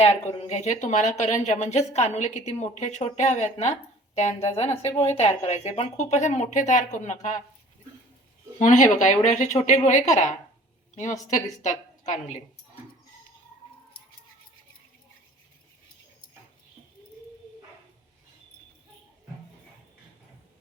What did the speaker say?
तयार करून घ्यायचे. तुम्हाला करंजा म्हणजेच कानुले किती मोठे छोटे हव्यात ना त्या अंदाजान असे गोळे तयार करायचे, पण खूप असे मोठे तयार करू नका. म्हणून हे बघा एवढे असे छोटे गोळे करा, मी मस्त दिसतात कानुले.